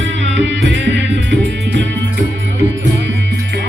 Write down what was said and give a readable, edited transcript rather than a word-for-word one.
પેટ પૂજા.